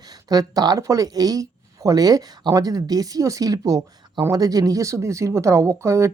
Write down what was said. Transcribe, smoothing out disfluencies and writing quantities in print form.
তাহলে তার ফলে, এই ফলে আমার যদি দেশীয় শিল্প, আমাদের যে নিজস্ব শিল্প, তার অবক্ষয়।